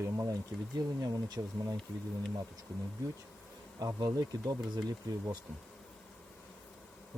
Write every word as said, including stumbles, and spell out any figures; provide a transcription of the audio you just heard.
Маленьке відділення, вони через маленьке відділення маточку не вб'ють, а велике добре заліплює воском.